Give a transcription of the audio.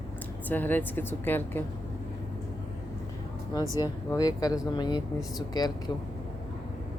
Це грецькі цукерки. У нас є велика різноманітність цукерків.